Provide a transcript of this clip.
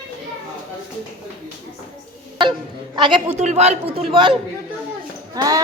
আগে পুতুল বল, পুতুল বল। হ্যাঁ।